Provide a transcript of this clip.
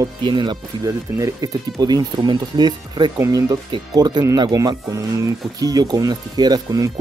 Tienen la posibilidad de tener este tipo de instrumentos, les recomiendo que corten una goma con un cuchillo, con unas tijeras, con un